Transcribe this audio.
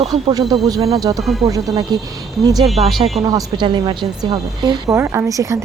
ততক্ষণ পর্যন্ত বুঝবেন না যতক্ষণ পর্যন্ত নাকি নিজের বাসায় কোনো হসপিটাল ইমার্জেন্সি হবে। এরপর আমি সেখান।